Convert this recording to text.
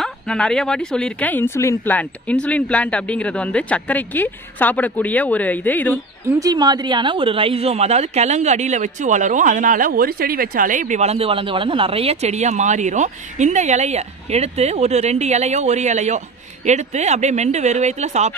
நான் நிறைய வாட்டி சொல்லியிருக்கேன், insulin plant. Insulin plant அப்படிங்கிறது வந்து சர்க்கரைக்கு சாப்பிடக்கூடிய ஒரு இது. இது இஞ்சி மாதிரியான ஒரு ரைசோம், அதாவது கிழங்கு அடியில் வச்சு வளரும். அதனால ஒரு செடி வச்சாலே இப்படி வளர்ந்து வளர்ந்து வளர்ந்து நிறைய செடியாக மாறிடும். இந்த இலையை எடுத்து ஒரு 2 இலையோ ஒரு இலையோ எடுத்து அப்படியே மெண்டு வெறும் வயிற்றுல சாப்பிட்டா.